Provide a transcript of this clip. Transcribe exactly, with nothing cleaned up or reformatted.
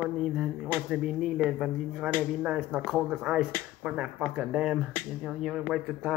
Needed, wants to be needed, but you gotta be nice, not cold as ice. Burn that fucker, damn. You know, you waste of time.